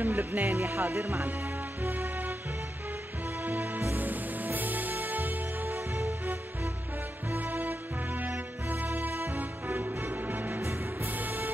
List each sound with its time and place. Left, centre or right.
0.0 s speech: right
0.5 s music: right
3.4 s music: right
5.7 s music: right
7.3 s music: right